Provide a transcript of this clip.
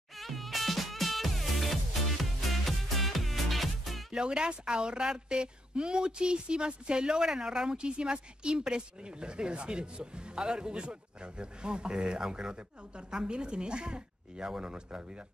Lográs ahorrarte muchísimas, se logran ahorrar muchísimas impresiones. Horrible decir eso. A ver, Cucuzú. Esta canción, aunque no te... Autor, ¿también los tiene ella? Y ya, bueno, nuestras vidas.